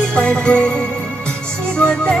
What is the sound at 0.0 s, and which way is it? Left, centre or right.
Music, centre.